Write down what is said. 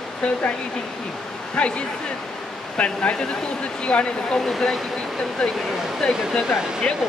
车站预定地，它已经是本来就是都市计划内的公路车站预定地增设一个车站，结果。